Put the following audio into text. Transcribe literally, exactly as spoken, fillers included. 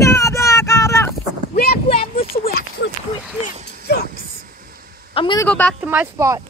I'm gonna go back to my spot.